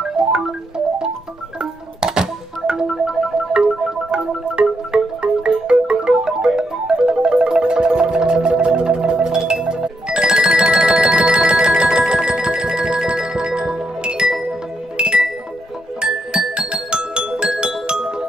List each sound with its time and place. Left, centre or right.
0.1 s music: right
6.9 s marimba: right
7.2 s music: right
11.2 s marimba: right
13.6 s music: right